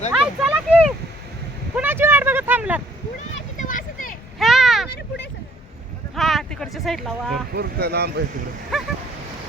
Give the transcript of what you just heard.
I, चला की, कुणाची वाट बघत थांबलात? हा हा, तिकडच्या साईडला वा. भरपूर लांब आहे तिकडं.